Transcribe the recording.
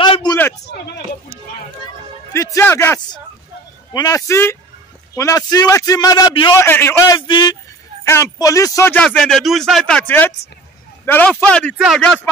Layv bulɛt. Di tia gas. Una si wetin Maada Bio ɛn in OSD ɛn polis soja dɛn de du insay 38. Dɛn dɔn faya di tia gas pan